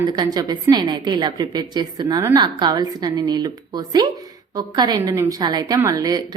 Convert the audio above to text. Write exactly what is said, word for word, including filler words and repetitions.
అందుకని చెప్పేసి నేనైతే ఇలా ప్రిపేర్ చేస్తున్నాను. నాకు కావాల్సినన్ని నీళ్లు పోసి ఒక్క రెండు నిమిషాలు అయితే మళ్ళీ.